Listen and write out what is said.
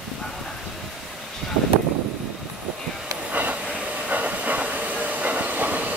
まもなく1番線エアポート。